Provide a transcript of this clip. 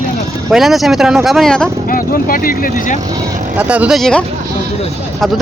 पहिल्यांदाच आहे मित्रांनो. का पण आता? हा, दोन पाटी इकडे तिच्या. आता दुधाची आहे का? हा.